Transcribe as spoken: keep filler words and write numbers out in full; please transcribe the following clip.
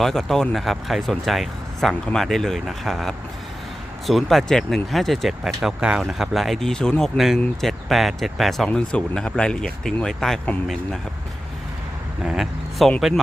ร้อยกว่าต้นนะครับ ใครสนใจสั่งเข้ามาได้เลยนะครับ ศูนย์ แปด เจ็ด หนึ่ง ห้า เจ็ด เจ็ด แปด เก้า เก้า นะครับและ ไอ ดี ศูนย์ หก หนึ่ง เจ็ด แปด เจ็ด แปด สอง หนึ่ง ศูนย์ นะครับ รายละเอียดทิ้งไว้ใต้คอมเมนต์นะครับ นะส่งเป็นเหมา